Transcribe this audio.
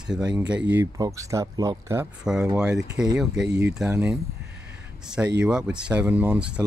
See if they can get you boxed up, locked up, throw away the key or get you done in. Set you up with 7 monster.